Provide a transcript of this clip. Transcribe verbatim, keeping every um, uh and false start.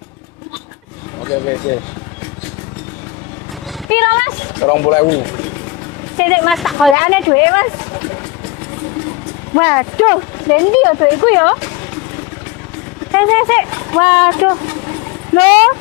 Oke oke oke. Piro, Mas? Rong puluh ewu. Sik, Mas, tak golekane duwe, Mas. Waduh, lha ndi ya duitku ya? Sik, sik, sik. Waduh. Loh,